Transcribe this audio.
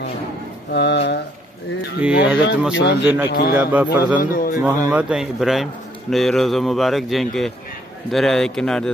هي حضرت مسلم بن عقيل جا ٻه فرزند محمد ۽ ابراهيم، ان جو روضو مبارڪ جنهن کي درياء جي ڪناري.